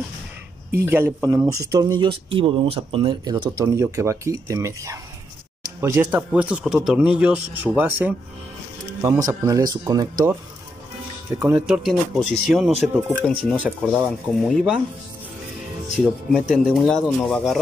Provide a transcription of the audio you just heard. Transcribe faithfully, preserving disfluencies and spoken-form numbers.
Y ya le ponemos sus tornillos y volvemos a poner el otro tornillo que va aquí de media. Pues ya está puesto los cuatro tornillos, su base. Vamos a ponerle su conector. El conector tiene posición, no se preocupen si no se acordaban cómo iba. Si lo meten de un lado no va a agarrar.